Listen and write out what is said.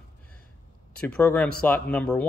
To program slot number